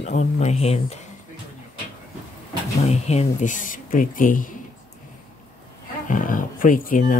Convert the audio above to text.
On my hand. My hand is pretty now.